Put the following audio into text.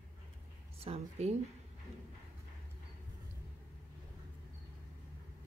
Samping.